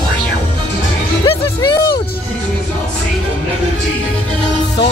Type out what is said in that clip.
This is huge! So